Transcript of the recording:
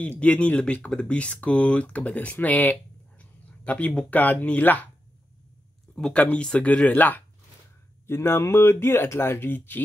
Dia ni lebih kepada biskut, kepada snack. Tapi bukan ni lah. Bukan mi segera lah. Jenama dia adalah Richeese.